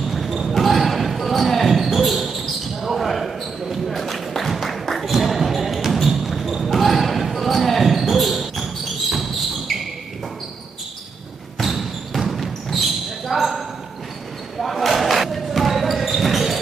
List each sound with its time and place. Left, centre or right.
0.1 s basketball bounce: centre
9.1 s a sound: centre
11.5 s basketball bounce: centre